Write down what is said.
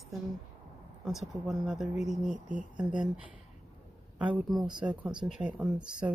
Them on top of one another really neatly, and then I would more so concentrate on sewing.